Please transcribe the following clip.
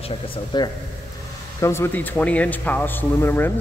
Check us out there. Comes with the 20-inch polished aluminum rims.